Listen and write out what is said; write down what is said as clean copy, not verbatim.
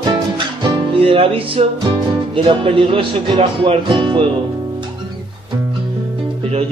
Y del aviso de lo peligroso que era jugar con fuego. Pero